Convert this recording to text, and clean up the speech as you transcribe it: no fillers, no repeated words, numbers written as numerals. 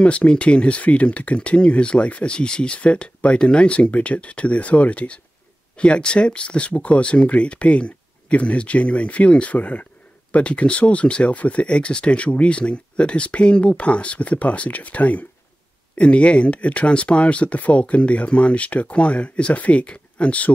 Must maintain his freedom to continue his life as he sees fit by denouncing Bridget to the authorities. He accepts this will cause him great pain, given his genuine feelings for her, but he consoles himself with the existential reasoning that his pain will pass with the passage of time. In the end, it transpires that the falcon they have managed to acquire is a fake, and so